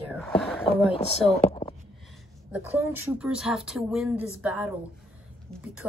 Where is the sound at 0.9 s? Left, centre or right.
Left.